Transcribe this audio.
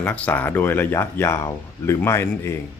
รักษาโดยระยะยาวหรือไม่นั่นเอง